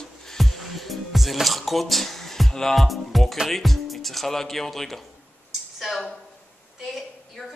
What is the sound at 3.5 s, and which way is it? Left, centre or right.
Speech, centre.